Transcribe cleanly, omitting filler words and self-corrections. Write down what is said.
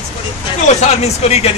8:30-kor igen.